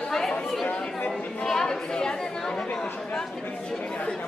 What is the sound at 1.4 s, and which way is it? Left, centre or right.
Speech, centre.